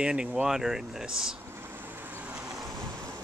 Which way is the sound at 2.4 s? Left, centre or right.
Right.